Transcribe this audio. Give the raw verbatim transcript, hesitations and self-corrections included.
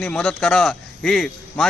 मदत करावा ही मा.